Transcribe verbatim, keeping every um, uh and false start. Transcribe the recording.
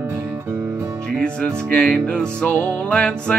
Jesus gained a soul and saved.